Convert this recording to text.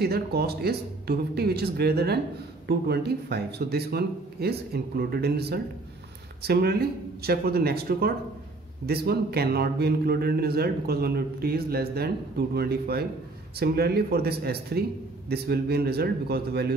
See that cost is 250, which is greater than 225. So this one is included in result. Similarly, check for the next record. This one cannot be included in result because 150 is less than 225. Similarly, for this S3, this will be in result because the value